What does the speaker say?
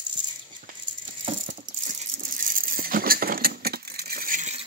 (no speech)